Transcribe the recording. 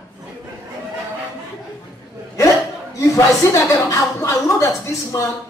Yeah? If I see that kind of, I will know that this man.